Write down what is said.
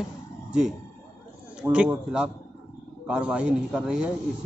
जी उन लोगों के खिलाफ कार्रवाई नहीं कर रही है।